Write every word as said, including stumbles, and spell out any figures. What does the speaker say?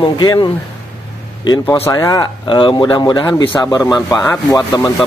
Mungkin info saya eh, mudah-mudahan bisa bermanfaat buat teman-teman.